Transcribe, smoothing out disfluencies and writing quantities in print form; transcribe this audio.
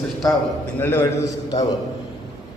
സൃഷ്ടാവ്, നിങ്ങളുടെ ഒരു സൃഷ്ടാവ്.